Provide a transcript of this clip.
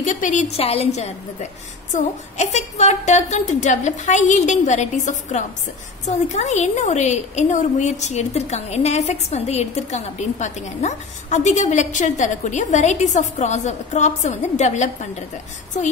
மிகப்பெரிய சேலஞ்சாக இருந்தது. So effort were taken to develop high yielding varieties of crops. So அதுக்கான என்ன ஒரு முயற்சி எடுத்திருக்காங்க, என்ன எஃபெக்ட்ஸ் வந்து எடுத்திருக்காங்க அப்படின்னு பார்த்தீங்கன்னா, அதிக விளைச்சல் தரக்கூடிய வெரைட்டிஸ் ஆஃப் கிராப்ஸை வந்து டெவலப் பண்ணுறது. ஸோ.